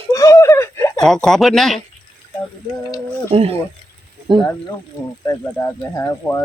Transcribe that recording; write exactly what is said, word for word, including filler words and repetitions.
ขอขอเพิ่นนะ การลงไปบาดาลไปหาคว